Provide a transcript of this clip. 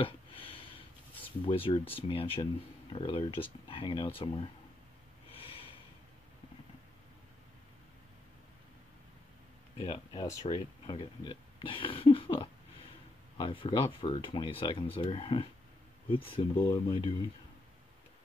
It's Wizard's Mansion, or they're just hanging out somewhere. Yeah, S, right? Okay, yeah. I forgot for 20 seconds there. What symbol am I doing?